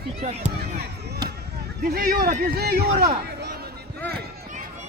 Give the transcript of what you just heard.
Сейчас. Біжи, Юра, біжи, Юра!